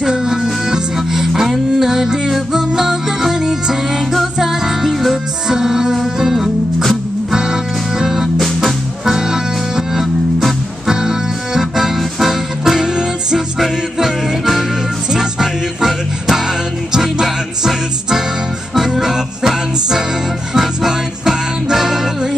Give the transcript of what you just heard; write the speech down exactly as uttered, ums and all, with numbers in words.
Toes. And the devil knows that when he tangos hard, he looks so cool. It's his favorite, it's his favorite, and he dances too, rough and so, his wife and all.